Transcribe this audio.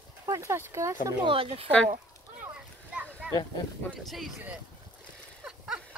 Want to ask her some more of the four? Yeah. You're teasing it.